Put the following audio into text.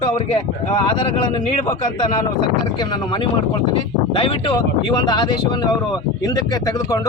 ಅವರಿಗೆ ಆಧಾರಗಳನ್ನು ನೀಡಬೇಕಂತ ನಾನು ಸರ್ಕಾರಕ್ಕೆ ನಾನು ಮನವಿ ಮಾಡ್ಕೊಳ್ತೀನಿ. ದಯವಿಟ್ಟು ಈ ಒಂದು ಆದೇಶವನ್ನು ಅವರು ಹಿಂದಕ್ಕೆ ತೆಗೆದುಕೊಂಡು.